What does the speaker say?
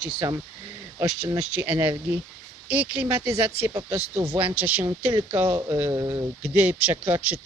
Są oszczędności energii i klimatyzację po prostu włącza się tylko, gdy przekroczy.